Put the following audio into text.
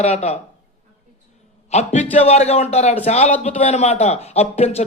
అప్పించేవారుగా ఉంటారట. చాలా అద్భుతమైన మాట. అప్పించడం.